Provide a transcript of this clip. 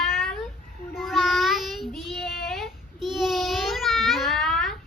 কুড়াল দিয়ে দিয়ে ঘা।